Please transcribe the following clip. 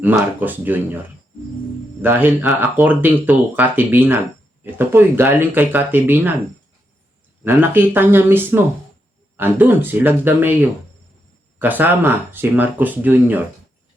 Marcos Jr. Dahil according to Cathy Binag, ito po'y galing kay Cathy Binag, na nakita niya mismo, andun si Lagdameo, kasama si Marcos Jr.